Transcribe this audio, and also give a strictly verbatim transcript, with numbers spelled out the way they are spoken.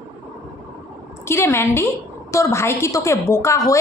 কিরে ম্যান্ডি, তোর ভাই কি তোকে বোকা হয়ে